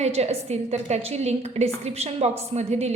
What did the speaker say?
घ्यायचे असतील तर त्याची लिंक डिस्क्रिप्शन बॉक्समध्ये दिली.